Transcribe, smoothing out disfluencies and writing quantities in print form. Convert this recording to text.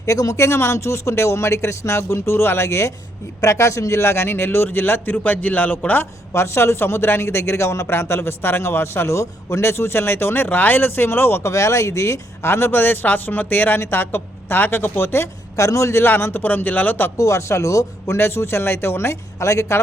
ఇక ముఖ్యంగా మనం చూసుకుంటే ఉమ్మడి కృష్ణా, గుంటూరు, అలాగే ప్రకాశం జిల్లా కానీ నెల్లూరు జిల్లా, తిరుపతి జిల్లాలో కూడా వర్షాలు సముద్రానికి దగ్గరగా ఉన్న ప్రాంతాలు విస్తారంగా వర్షాలు ఉండే సూచనలు అయితే ఉన్నాయి. రాయలసీమలో ఒకవేళ ఇది ఆంధ్రప్రదేశ్ రాష్ట్రంలో తీరాన్ని తాకకపోతే కర్నూలు జిల్లా, అనంతపురం జిల్లాలో తక్కువ వర్షాలు ఉండే సూచనలు అయితే ఉన్నాయి. అలాగే కడప